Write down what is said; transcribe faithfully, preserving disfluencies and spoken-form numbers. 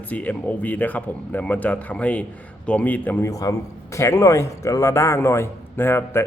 ซี เอ็ม โอ วี นะครับผมเนี่ยมันจะทำให้ตัวมีดเนี่ยมันมีความแข็งหน่อยกระด้างหน่อยนะครับแต่